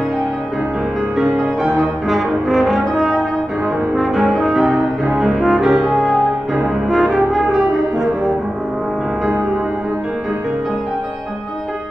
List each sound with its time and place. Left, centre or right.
1.6 s brass instrument: centre
4.7 s music: centre
5.7 s music: right
5.9 s music: centre
6.9 s brass instrument: centre